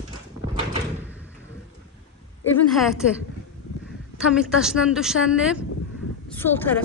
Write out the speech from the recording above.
Evin həyəti tam daşla döşənilib. Sol tərəf.